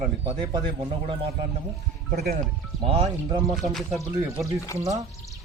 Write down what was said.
పదే పదే మొన్న కూడా మాట్లాడినాము, ఇప్పటికైనా మా ఇందిరమ్మ కమిటీ సభ్యులు ఎవరు తీసుకున్నా.